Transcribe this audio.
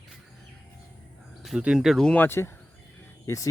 দু তিনটে রুম আছে, এসি।